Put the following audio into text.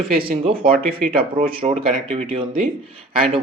Facing 40 feet approach road connectivity ఉంది. And.